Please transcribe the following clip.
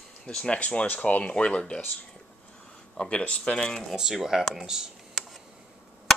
This next one is called an Euler disc. I'll get it spinning and we'll see what happens.